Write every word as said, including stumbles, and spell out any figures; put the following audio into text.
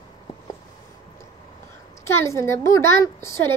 Kendisine de buradan söyle.